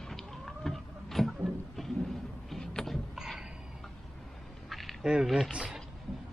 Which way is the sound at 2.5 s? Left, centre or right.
Centre.